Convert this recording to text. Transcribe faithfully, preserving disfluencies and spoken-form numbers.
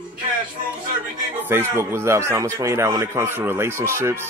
Facebook was up. So I'm explaining that when it comes to relationships,